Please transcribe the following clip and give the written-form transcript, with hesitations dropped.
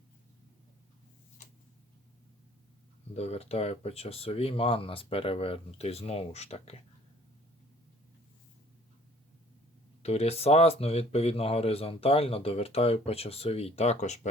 Довертаю по часовій, Маннас перевернутий знову ж таки. Турісас, ну, відповідно, горизонтально, довертаю по часовій, також.